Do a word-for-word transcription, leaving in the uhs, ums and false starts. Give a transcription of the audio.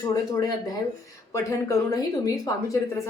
थोडे थोडे अध्याय पठण करूनही तुम्ही स्वामी चरित्राचा.